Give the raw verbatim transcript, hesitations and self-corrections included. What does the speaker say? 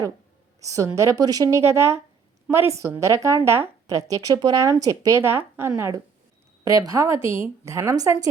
సుందర పురుషుణ్ణి గదా, మరి సుందరకాండ ప్రత్యక్ష పురాణం చెప్పేదా అన్నాడు. ప్రభావతి ధనం సంచి.